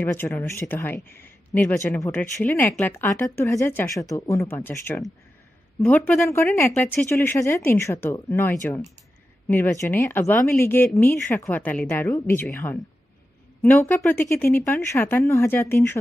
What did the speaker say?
নির্বাচন অনুষ্ঠিত হয়। নির্বাচনে ভোটার ছিলেন 1,78,449 জন। ভোট প্রদান করেন 1,46,309 জন। নির্বাচনে আওয়ামী লীগের মীর সাখাওয়াত আলী দারু বিজয়ী হন। নৌকা প্রতীকে তিনি পান 57,300।